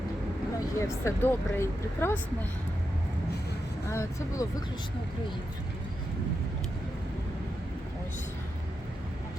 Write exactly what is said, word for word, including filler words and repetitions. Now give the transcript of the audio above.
Моє все добре і прекрасне. Це було виключно українською. Ось.